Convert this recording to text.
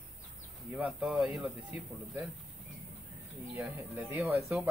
Y iban todos ahí los discípulos de él. Y le dijo Jesús.